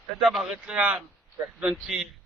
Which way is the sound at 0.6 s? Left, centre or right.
Centre.